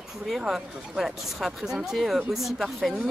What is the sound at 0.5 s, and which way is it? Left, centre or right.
Speech, centre.